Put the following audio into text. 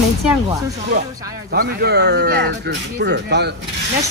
没见过。咱们这儿这不是咱。那。